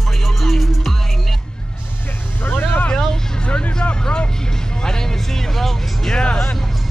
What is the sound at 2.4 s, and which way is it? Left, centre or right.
Vehicle, left.